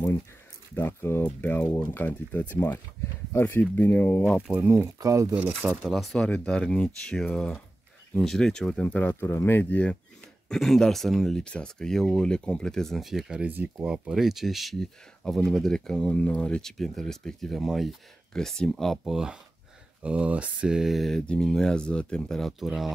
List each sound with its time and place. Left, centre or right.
0.7 s speech: left
4.5 s speech: right
4.8 s speech: right
5.3 s speech: centre
8.8 s speech: left
10.5 s speech: centre
13.4 s speech: right
13.8 s speech: centre
19.0 s mantra: centre
21.3 s speech: centre